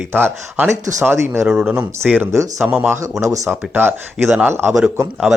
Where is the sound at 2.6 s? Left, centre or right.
Centre.